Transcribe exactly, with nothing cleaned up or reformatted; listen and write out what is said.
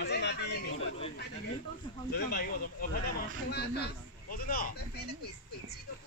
马上拿第一名。昨天把萤火虫有拍到吗？我真的。